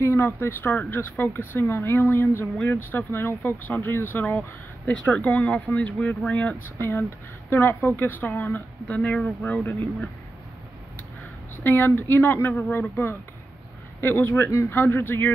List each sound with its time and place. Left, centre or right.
0.0 s speech: left; by 6.5 s centre
6.8 s speech: left
11.5 s speech: left